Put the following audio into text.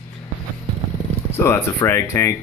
So that's a frag tank.